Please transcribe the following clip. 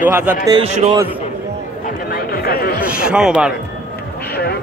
2023 রোজ সোমবার।